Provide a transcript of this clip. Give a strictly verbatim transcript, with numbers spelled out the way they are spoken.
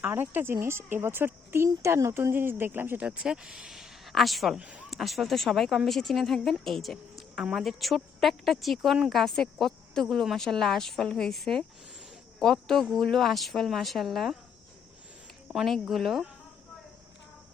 আর একটা জিনিস, এবছর তিনটা নতুন জিনিস দেখলাম, সেটা হচ্ছে আশফল। আশফল তো সবাই কম বেশি চিনে থাকবেন। এই যে আমাদের ছোট্ট একটা চিকন গাছে কতগুলো মাশাল্লাহ আশফল হয়েছে, কতগুলো আশফল মাশাল্লাহ, অনেকগুলো।